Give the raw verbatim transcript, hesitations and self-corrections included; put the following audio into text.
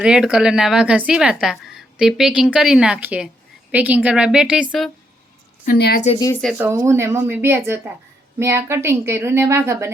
Red કલરના વાઘા સીવાતા તો એ packing કરી નાખીએ. પેકિંગ કરવા બેઠીશું અને આજે દિવસે તો હું ને મમ્મી બે જ હતા. મેં આ કટિંગ કર્યું ને વાઘા બનાવી.